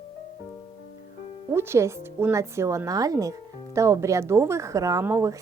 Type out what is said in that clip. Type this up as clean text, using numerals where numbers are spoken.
Участь у національних та обрядових храмових